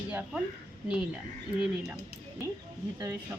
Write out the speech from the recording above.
এখন নিয়ে নিলাম, ভেতরে সব।